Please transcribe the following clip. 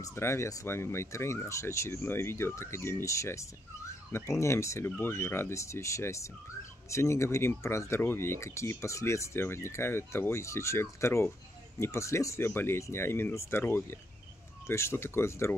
Здравия, с вами Майтрей, наше очередное видео от Академии Счастья. Наполняемся любовью, радостью и счастьем. Сегодня говорим про здоровье и какие последствия возникают от того, если человек здоров. Не последствия болезни, а именно здоровье. То есть, что такое здоровье?